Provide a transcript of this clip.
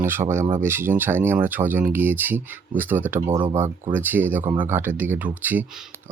সবাই আমরা বেশি জন ছাইনি, আমরা ছজন গিয়েছি। বুঝতে পারছি একটা বড় বাঘ করেছি। এই দেখো আমরা ঘাটের দিকে ঢুকছি।